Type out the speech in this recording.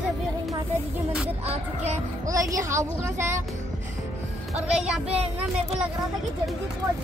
अभी हम माता जी के मंदिर आ चुके हैं और ये हाबू कहाँ से आया? और यहाँ पे ना मेरे को लग रहा था कि जल्दी पहुँच।